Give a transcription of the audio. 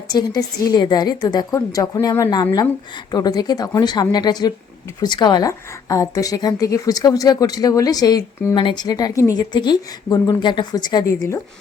এখানটা শ্রীলেদারি। তো দেখো যখনই আমরা নামলাম টোটো থেকে তখনই সামনে একটা ছিল ফুচকাওয়ালা, তো সেখান থেকে ফুচকা ফুচকা করছিল বলে সেই মানে ছেলেটা আর কি নিজের থেকেই গুনগুনকে একটা ফুচকা দিয়ে দিল।